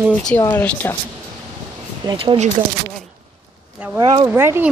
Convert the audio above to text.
You see all the stuff. And I told you guys already that we're already